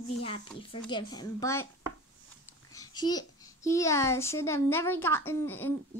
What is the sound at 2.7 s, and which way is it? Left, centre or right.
A child's voice, centre.